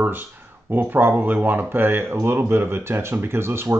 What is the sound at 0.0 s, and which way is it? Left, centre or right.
Speech, right.